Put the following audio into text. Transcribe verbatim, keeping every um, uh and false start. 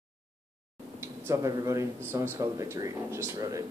What's up, everybody? The song's called Victory. I just wrote it.